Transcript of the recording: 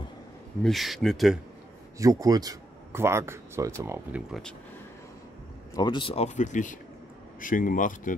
Milchschnitte, Joghurt, Quark. So, jetzt haben wir auch mit dem Quatsch. Aber das ist auch wirklich schön gemacht. Ne?